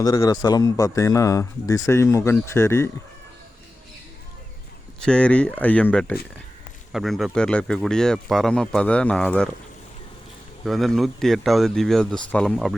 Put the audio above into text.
வந்திருக்கிற ஸ்தலம் பார்த்தீங்கன்னா திசைமுகஞ்சேரி சேரி ஐயம்பேட்டை அப்படின்ற பேரில் இருக்கக்கூடிய பரமபதநாதர். இது வந்து 108வது திவ்ய ஸ்தலம்.